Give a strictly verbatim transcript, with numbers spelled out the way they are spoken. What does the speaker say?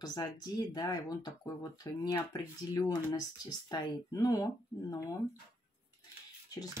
позади, да, и вон такой вот неопределенности стоит. Но, но через